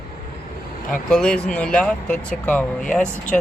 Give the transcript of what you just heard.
А коли з нуля, то цікаво. Я зараз.